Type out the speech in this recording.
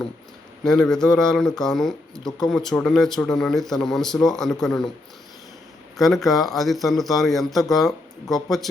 నేను విధవరాలను కాను, దుఃఖము చూడనే చూడనని తన మనసులో అనుకొనెను. కనుక అది తన్ను తాను ఎంత గొప్ప.